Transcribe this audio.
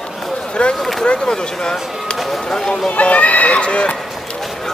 트라이앵글만 조심해. 트라이앵글 올라온다. 그렇지.